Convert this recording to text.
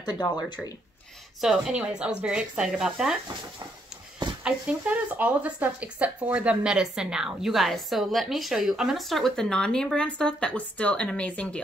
At the Dollar Tree. So anyways, I was very excited about that. I think that is all of the stuff except for the medicine now, you guys. So let me show you. I'm going to start with the non-name brand stuff that was still an amazing deal.